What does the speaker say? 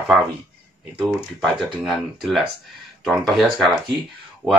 Syafawi. Itu dibaca dengan jelas. Contoh ya sekali lagi, wa.